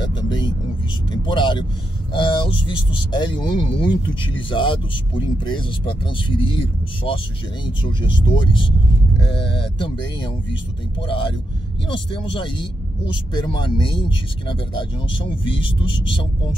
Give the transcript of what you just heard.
É também um visto temporário. Os vistos L1, muito utilizados por empresas para transferir sócios, gerentes ou gestores, também é um visto temporário. E nós temos aí os permanentes, que na verdade não são vistos, são